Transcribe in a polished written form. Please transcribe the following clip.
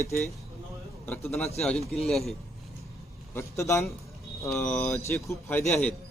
येथे रक्तदानाचे आयोजन केलेले आहे. रक्तदान चे खूप फायदे आहेत.